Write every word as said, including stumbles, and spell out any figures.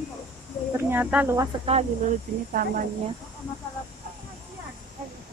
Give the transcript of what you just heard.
Ternyata luas sekali loh ini tamannya.